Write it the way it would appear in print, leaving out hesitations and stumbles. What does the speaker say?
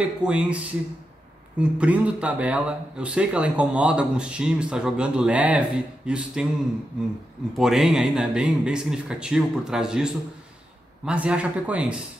Chapecoense cumprindo tabela. Eu sei que ela incomoda alguns times, está jogando leve, isso tem um porém aí, né, bem, bem significativo por trás disso, mas é a Chapecoense.